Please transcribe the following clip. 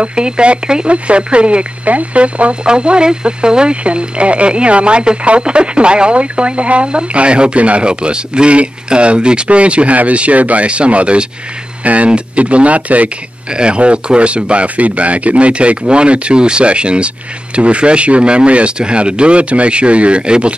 Biofeedback treatments? They're pretty expensive. Or what is the solution? You know, am I just hopeless? Am I always going to have them? I hope you're not hopeless. The experience you have is shared by some others, and it will not take a whole course of biofeedback. It may take one or two sessions to refresh your memory as to how to do it, to make sure you're able to